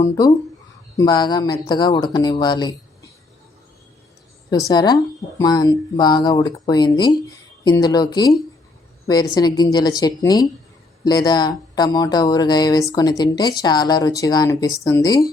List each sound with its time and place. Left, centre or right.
0.0 s speech: centre
4.4 s speech: centre